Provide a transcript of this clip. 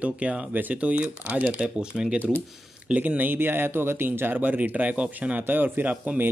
तो क्या, वैसे तो ये आ जाता है पोस्टमैन के थ्रू, लेकिन नहीं भी आया तो अगर 3-4 बार रिट्राई का ऑप्शन आता है और फिर आपको मेल।